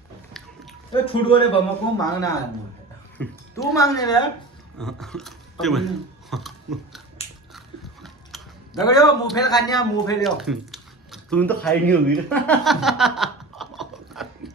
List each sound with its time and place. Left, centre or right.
1.0 s a man's voice: centre
6.3 s a sound: centre
7.2 s biting: centre
7.5 s biting: centre
8.8 s a man's voice: centre
10.2 s a sound: centre